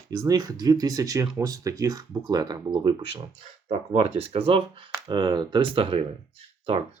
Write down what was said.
Із них 2000 ось у таких буклетах було випущено. Так, вартість казав 300 гривень. Так,